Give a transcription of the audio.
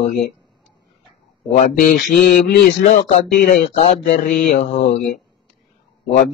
Waa bishii Ibliis loo qabilay qaadariyo hooge.